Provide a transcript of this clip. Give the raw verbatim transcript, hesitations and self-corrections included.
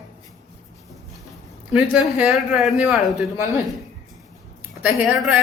मी तर हेअर ड्रायरने वाळवते, तुम्हाला माहिती. आता हेअर ड्रायर.